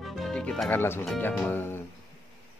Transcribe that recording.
Jadi kita akan langsung saja.